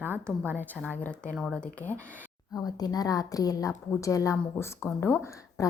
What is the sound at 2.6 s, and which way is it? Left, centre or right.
A woman's voice, left.